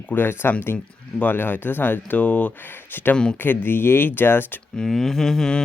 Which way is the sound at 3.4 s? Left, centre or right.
Left.